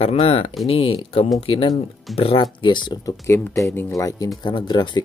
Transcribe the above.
Karena ini kemungkinan berat guys untuk game Dying Light ini, karena grafik.